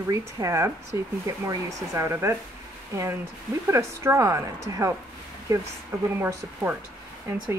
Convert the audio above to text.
Retab so you can get more uses out of it. And we put a straw on it to help give a little more support. And so